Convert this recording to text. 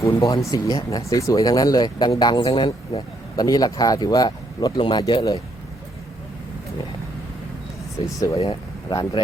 กูลบอนสีฮะนะสวยๆทั้งนั้นเลย ดัง ๆ ทั้งนั้นนะตอนนี้ราคาถือว่าลดลงมาเยอะเลย เนี่ย สวยๆฮะร้านแรก